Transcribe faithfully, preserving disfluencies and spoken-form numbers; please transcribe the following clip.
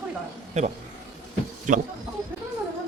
소리 나요. 해봐.